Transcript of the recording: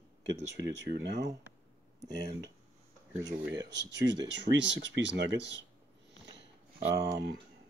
Get this video to you now, and here's what we have. So Tuesdays, free 6-piece nuggets.